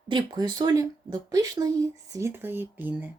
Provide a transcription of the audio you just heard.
Дрібкою солі до пишної світлої піни.